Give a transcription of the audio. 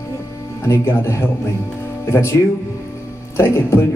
I need God to help me. If that's you, take it. Put it in your